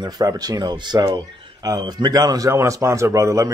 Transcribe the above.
Their Frappuccinos. So if McDonald's, y'all want to sponsor, brother, let me